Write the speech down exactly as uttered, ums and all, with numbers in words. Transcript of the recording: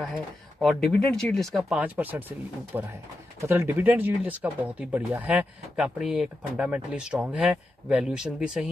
है और dividend yield इसका पाँच परसेंट से भी ऊपर है, मतलब डिविडेंड यील्ड इसका बहुत ही बढ़िया है। कंपनी एक फंडामेंटली स्ट्रांग है, वैल्यूएशन भी सही।